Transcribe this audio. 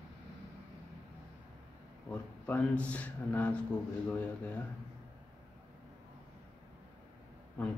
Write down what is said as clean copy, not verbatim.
और पंच अनाज को भिगोया गया।